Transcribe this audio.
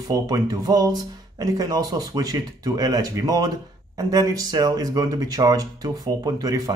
4.2 volts, and you can also switch it to LiHV mode, and then each cell is going to be charged to 4.25